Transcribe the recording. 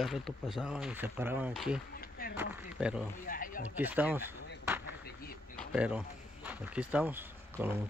Cada rato pasaban y se paraban aquí. Pero aquí estamos. Pero aquí estamos con los